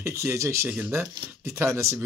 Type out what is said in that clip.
Yiyecek şekilde bir tanesi.